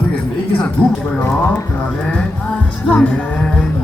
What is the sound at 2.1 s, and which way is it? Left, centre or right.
Music, centre.